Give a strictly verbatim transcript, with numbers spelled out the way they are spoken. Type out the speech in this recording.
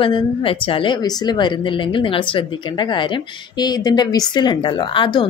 എന്ന് വെച്ചാൽ വിസിൽ വരുന്നില്ലെങ്കിൽ നിങ്ങൾ ശ്രദ്ധിക്കേണ്ട കാര്യം, ഈ ഇതിന്റെ വിസിലുണ്ടല്ലോ അതൊന്ന്.